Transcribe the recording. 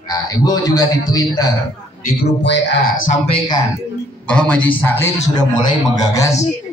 Nah, Ibu juga di Twitter, di grup WA, sampaikan bahwa Majelis Taklim sudah mulai menggagas.